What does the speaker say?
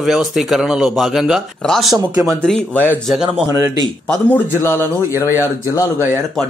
వ్యవస్థీకరణలో భాగంగా రాష్ట్ర ముఖ్యమంత్రి వైఎస్ జగన్మోహన్ రెడ్డి 13 జిల్లాలను 26 జిల్లాలుగా ఏర్పాటు.